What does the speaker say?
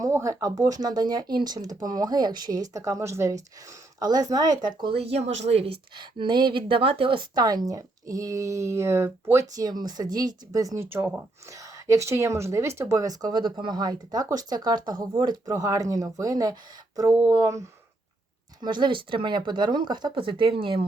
Або ж надання іншим допомоги, якщо є така можливість. Але знаєте, коли є можливість, не віддавати останнє і потім сидіть без нічого. Якщо є можливість, обов'язково допомагайте. Також ця карта говорить про гарні новини, про можливість отримання подарунків та позитивні емоції.